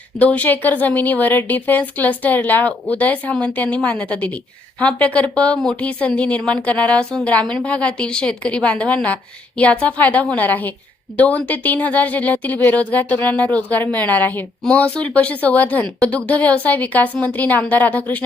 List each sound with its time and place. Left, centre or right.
0.2 s a woman's voice: centre